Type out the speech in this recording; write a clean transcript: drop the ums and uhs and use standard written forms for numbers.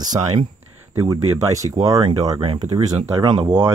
The same, there would be a basic wiring diagram, but there isn't. They run the wire.